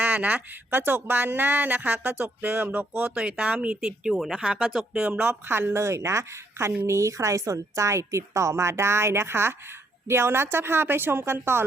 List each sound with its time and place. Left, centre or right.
0.0 s speech: right
3.2 s speech: centre
4.2 s speech: centre
4.9 s speech: centre
5.3 s a woman's voice: right